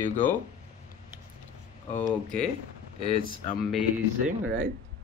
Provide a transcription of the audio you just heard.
You go. Okay, it's amazing, right?